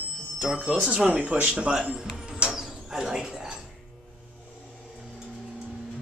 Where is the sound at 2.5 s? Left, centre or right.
Centre.